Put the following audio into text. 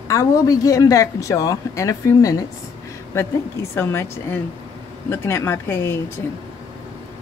I will be getting back with y'all in a few minutes. But thank you so much and looking at my page and.